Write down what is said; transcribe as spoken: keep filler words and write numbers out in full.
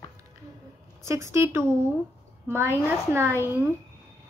Sixty two minus nine.